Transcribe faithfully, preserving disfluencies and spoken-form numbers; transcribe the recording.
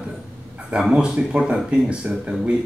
The most important thing is that we.